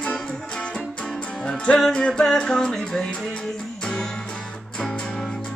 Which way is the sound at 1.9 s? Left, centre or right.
Centre.